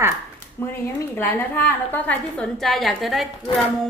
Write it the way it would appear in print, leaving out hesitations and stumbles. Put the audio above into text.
มือนี้ยังมีอีกหลายแนวทางแล้วก็ใครที่สนใจอยากจะได้เกลือมง